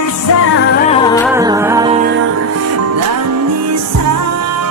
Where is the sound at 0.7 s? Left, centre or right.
Centre.